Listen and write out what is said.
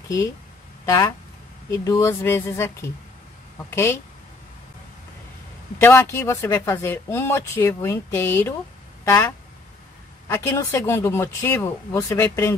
Aqui, tá? E duas vezes aqui, ok? Então, aqui você vai fazer um motivo inteiro, tá? Aqui no segundo motivo, você vai prender.